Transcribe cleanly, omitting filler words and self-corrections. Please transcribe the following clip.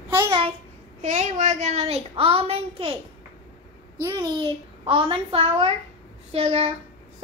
Hey guys, today we're gonna make almond cake. You need almond flour, sugar,